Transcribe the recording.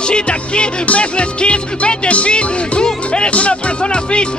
Shit aquí, ves las skills, vete fit. Tú eres una persona fit.